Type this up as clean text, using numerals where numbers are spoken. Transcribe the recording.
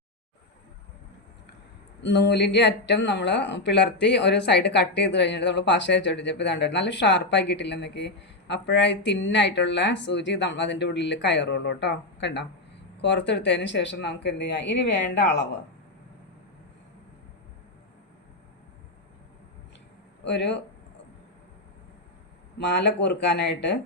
നൂലിന്റെ അറ്റം നമ്മൾ പിളർത്തി ഒരു സൈഡ് കട്ട് ചെയ്ത് കഴിഞ്ഞിട്ട് നമ്മൾ പശ വെച്ചൊട്ടിച്ചപ്പോൾ ഇതാണ്ട് നല്ല ഷാർപ്പാക്കിയിട്ടില്ലെന്നൊക്കെ. അപ്പോഴായി തിന്നായിട്ടുള്ള സൂചി നമ്മൾ അതിന്റെ ഉള്ളിൽ കയറുള്ളൂ കേട്ടോ. കണ്ടോ, കോർത്തെടുത്തതിന് ശേഷം നമുക്ക് എന്ത് ചെയ്യാം, ഇനി വേണ്ട അളവ് ഒരു മാല കോർക്കാനായിട്ട്.